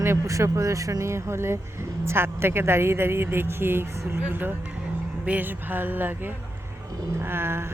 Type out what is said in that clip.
পুষ্প প্রদর্শনী হলে ছাদ থেকে দাঁড়িয়ে দাঁড়িয়ে দেখি এই ফুলগুলো, বেশ ভালো লাগে।